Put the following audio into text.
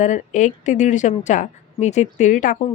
1 ते 1.5 चमचा मी इथे तीळ टाकून.